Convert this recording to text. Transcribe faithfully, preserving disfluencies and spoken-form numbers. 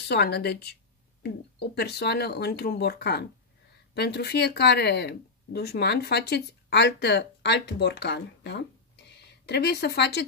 Persoană, deci o persoană într-un borcan. Pentru fiecare dușman faceți altă, alt borcan, da? Trebuie să faceți.